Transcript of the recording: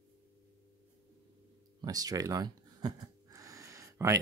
Nice straight line. Right,